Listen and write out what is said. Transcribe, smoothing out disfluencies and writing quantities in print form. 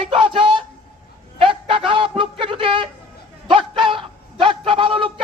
আছে, একটা খারাপ লোককে যদি 10টা ভালো লোককে।